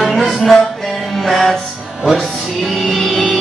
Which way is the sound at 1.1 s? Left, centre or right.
Centre.